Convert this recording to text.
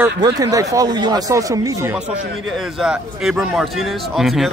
Where can they follow you on social media? So my social media is Abram Martinez, all together.